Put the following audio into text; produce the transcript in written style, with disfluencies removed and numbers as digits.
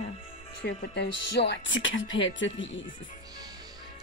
True, but they're short compared to these.